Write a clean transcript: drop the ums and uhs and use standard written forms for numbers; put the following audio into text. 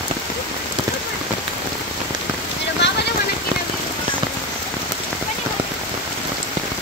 मेरो बाबाले बनाएको किन भिडियो बनाउनु?